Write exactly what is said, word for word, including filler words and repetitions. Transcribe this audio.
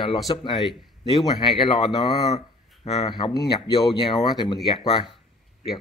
Loa sub này nếu mà hai cái loa nó à, không nhập vô nhau á, thì mình gạt qua. Gạt.